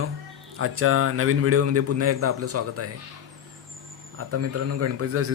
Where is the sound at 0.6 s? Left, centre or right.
Right.